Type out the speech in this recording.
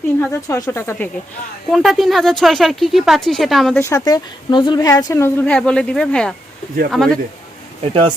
3600 টাকা থেকে। কোনটা 3600 আর কি কি পাচ্ছি সেটা আমাদের সাথে নজরুল ভাই আছে, নজরুল ভাই বলে দিবে। ভাইয়া, আমাদের এটা।